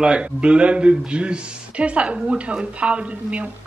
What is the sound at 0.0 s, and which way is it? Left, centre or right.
Speech, centre.